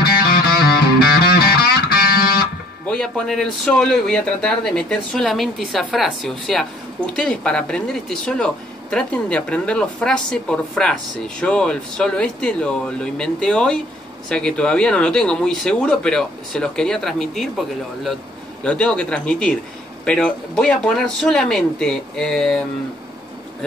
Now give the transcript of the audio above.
Voy a poner el solo y voy a tratar de meter solamente esa frase. O sea, ustedes para aprender este solo traten de aprenderlo frase por frase. Yo el solo este lo inventé hoy, o sea que todavía no lo tengo muy seguro, pero se los quería transmitir porque lo tengo que transmitir. Pero voy a poner solamente